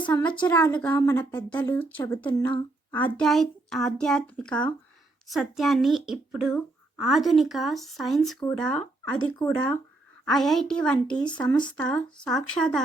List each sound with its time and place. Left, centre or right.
0.0 s speech: centre
2.2 s speech: left
2.9 s speech: centre